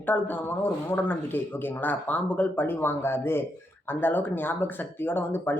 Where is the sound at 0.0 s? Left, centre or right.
Left.